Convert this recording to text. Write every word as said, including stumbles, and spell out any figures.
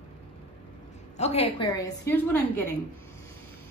Okay, Aquarius, here's what I'm getting.